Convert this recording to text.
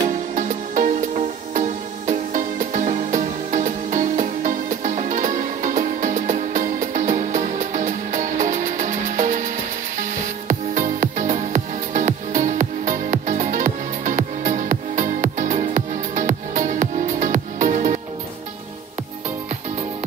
(no speech)